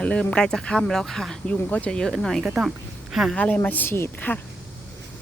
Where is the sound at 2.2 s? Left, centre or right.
Centre.